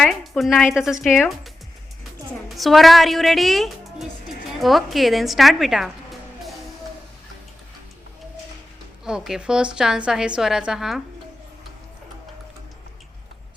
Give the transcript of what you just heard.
पुन्हा आहे तसंच ठेव. Swara, are you ready? Okay, then start बेटा. Okay, first chance आहे स्वराचा हा.